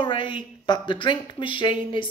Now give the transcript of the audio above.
Sorry, but the drink machine is